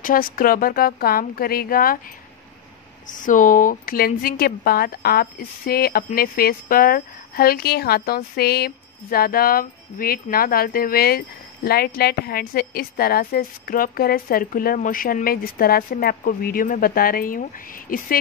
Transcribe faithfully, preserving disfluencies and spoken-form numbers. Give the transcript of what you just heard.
अच्छा स्क्रबर का काम करेगा। सो, क्लेंजिंग के बाद आप इससे अपने फेस पर हल्के हाथों से, ज़्यादा वेट ना डालते हुए light light hand से इस तरह से स्क्रब करें सर्कुलर मोशन में, जिस तरह से मैं आपको वीडियो में बता रही हूँ। इससे।